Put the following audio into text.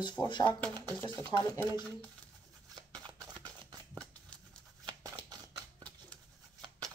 This fourth chakra, is this the karmic energy?